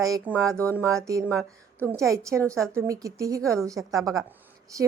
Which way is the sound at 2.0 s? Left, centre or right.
Centre.